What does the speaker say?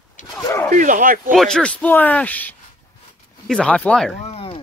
He's a high flyer. Butcher splash. He's a high flyer.